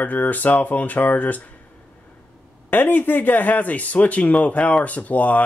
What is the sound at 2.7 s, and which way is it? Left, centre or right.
Speech, left.